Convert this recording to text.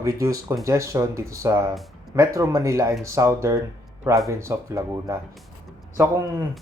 Reduce congestion dito sa Metro Manila and Southern Province of Laguna. So kung